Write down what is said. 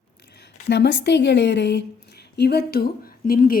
ನಮಸ್ತೆ ಗೆಳೆಯರೇ, ಇವತ್ತು ನಿಮಗೆ.